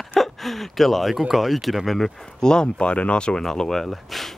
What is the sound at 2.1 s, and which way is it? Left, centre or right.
Speech, centre.